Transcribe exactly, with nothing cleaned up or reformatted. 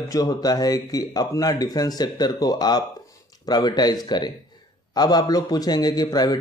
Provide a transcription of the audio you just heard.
जो होता है कि अपना डिफेंस सेक्टर को आप प्राइवेटाइज करें। अब आप लोग पूछेंगे कि प्राइवेट।